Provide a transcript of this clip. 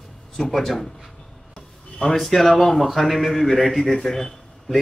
Super jump. हम इसके अलावा मखाने में भी वैरायटी देते हैं।